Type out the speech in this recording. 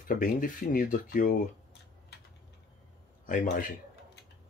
Fica bem definido aqui a imagem.